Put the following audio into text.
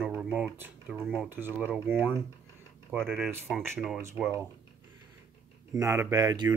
Remote. The remote is a little worn, but it is functional as well. Not a bad unit.